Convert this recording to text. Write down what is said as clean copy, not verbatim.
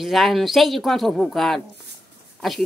Precisava não sei de quantos bocados. Acho que.